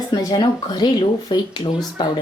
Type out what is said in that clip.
મજાનો ઘરેલું weight loss powder.